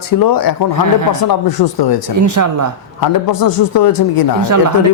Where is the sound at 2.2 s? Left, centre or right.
Right.